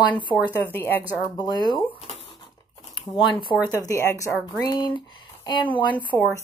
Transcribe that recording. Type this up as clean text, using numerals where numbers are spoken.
1/4 of the eggs are blue, 1/4 of the eggs are green, and 1/4